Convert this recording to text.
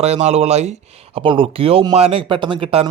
കുറേ നാളുകളായി. അപ്പോൾ റുക്കിയോ ഉമ്മാനെ പെട്ടെന്ന് കിട്ടാൻ.